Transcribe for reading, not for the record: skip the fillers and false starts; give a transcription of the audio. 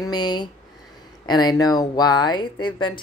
Me, and I know why they've been